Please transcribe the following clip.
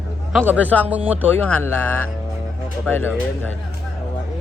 เฮาก็ไปซ่องเบิ่งหมู่โตอยู่หั่นล่ะ ไปเลย เอาว่าเอ